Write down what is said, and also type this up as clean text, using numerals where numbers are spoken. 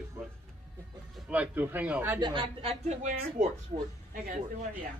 But I like to hang out. You know. Active wear? Sport. I guess. Sport. Yeah.